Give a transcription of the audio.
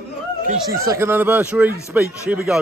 Kishi second anniversary speech. Here we go.